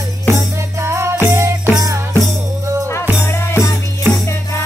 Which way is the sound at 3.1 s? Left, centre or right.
Left.